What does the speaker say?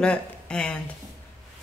And.